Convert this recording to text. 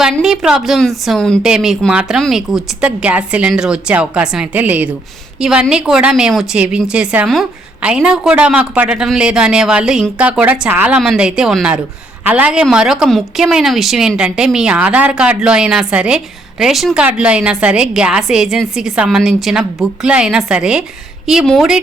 ఇవన్నీ ప్రాబ్లమ్స్ ఉంటే మీకు మాత్రం మీకు ఉచిత గ్యాస్ సిలిండర్ వచ్చే అవకాశం అయితే లేదు. ఇవన్నీ కూడా మేము చేపించేసాము, అయినా కూడా మాకు పడటం లేదు అనేవాళ్ళు ఇంకా కూడా చాలామంది అయితే ఉన్నారు. అలాగే మరొక ముఖ్యమైన విషయం ఏంటంటే, మీ ఆధార్ కార్డులో అయినా సరే, రేషన్ కార్డులో అయినా సరే, గ్యాస్ ఏజెన్సీకి సంబంధించిన బుక్లో అయినా సరే, ఈ మూడింటి.